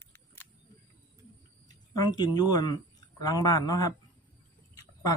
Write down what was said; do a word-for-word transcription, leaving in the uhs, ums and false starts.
นั่งกินอยู่หลังบ้านเนาะครับ